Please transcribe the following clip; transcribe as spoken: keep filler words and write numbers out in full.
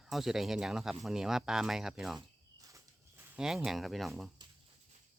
เฮาสิได้เห็นหยังเนาะครับวันนี้มาปลาใหม่ครับพี่น้อง แห้งแห้งครับพี่น้องเบิ่ง